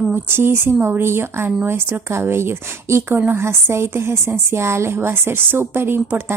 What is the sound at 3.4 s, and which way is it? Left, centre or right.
Speech, right.